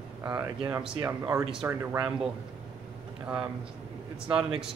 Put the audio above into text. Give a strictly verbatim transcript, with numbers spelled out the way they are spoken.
Uh, again, I'm see I'm already starting to ramble. Um, it's not an excuse.